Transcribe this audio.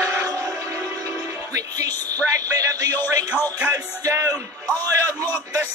With this fragment of the Orichalcos Stone, I unlock the